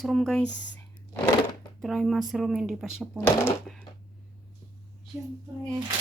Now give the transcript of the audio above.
Mushroom, guys. Dry mushroom, hindi pa siya puno. Siyempre.